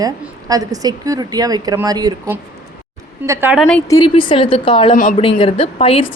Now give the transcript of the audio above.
அதுக்கு செக்யூரிட்டியாக வைக்கிற மாதிரி இருக்கும். இந்த கடனை திருப்பி செலுத்தும் காலம் அப்படிங்கிறது பயிர்.